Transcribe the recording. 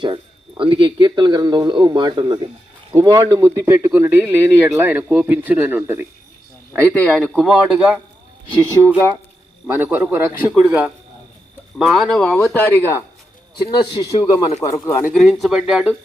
అందుకే కీర్తన గ్రంథంలో ఓ మాట ఉన్నది, కుమారుని ముద్దు పెట్టుకునుడి, లేని ఎడల ఆయన కోపించునని ఉంటది. అయితే ఆయన కుమారుడుగా, శిశువుగా, మన కొరకు రక్షకుడిగా, మానవ అవతారిగా, చిన్న శిశువుగా మన కొరకు అనుగ్రహించబడ్డాడు.